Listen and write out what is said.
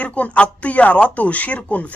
শিরকুন আত্তিয়ারাতু শিরকুন।